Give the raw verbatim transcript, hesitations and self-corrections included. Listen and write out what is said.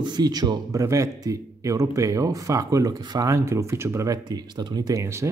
L'ufficio brevetti europeo fa quello che fa anche l'ufficio brevetti statunitense.